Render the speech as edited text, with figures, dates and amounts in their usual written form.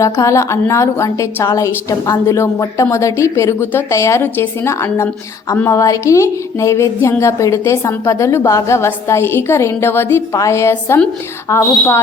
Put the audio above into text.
రకాల అన్నాలు అంటే చాలా ఇష్టం. అందులో మొట్టమొదటి పెరుగుతో తయారు చేసిన అన్నం అమ్మవారికి నైవేద్యంగా పెడితే సంపదలు బాగా వస్తాయి. ఇక రెండవది పాయసం. ఆవు పాలు.